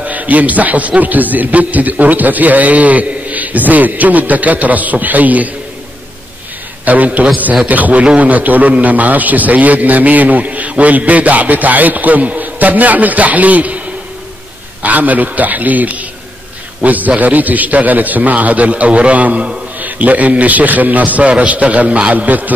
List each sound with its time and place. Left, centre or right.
0.0 s a man's voice: right
6.8 s a man's voice: right